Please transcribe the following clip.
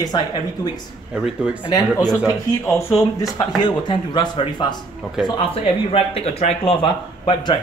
PSI every 2 weeks. Every 2 weeks. And then also take heat. Also, this part here will tend to rust very fast. Okay. So after every ride, take a dry cloth, wipe dry.